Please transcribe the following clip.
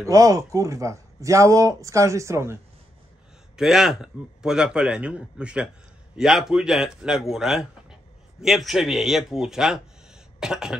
O kurwa, wiało z każdej strony. To ja po zapaleniu myślę, ja pójdę na górę, nie przewieję płuca.